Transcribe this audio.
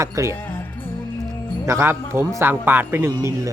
เกลียด นะครับ ผมสั่งปาดไป1 มิลเลย